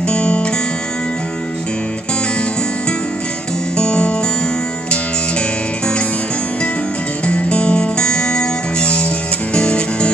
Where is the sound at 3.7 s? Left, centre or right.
Left.